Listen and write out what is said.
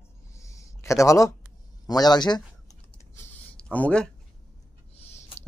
খেতে ভালো, মজা লাগছে আম্মুকে।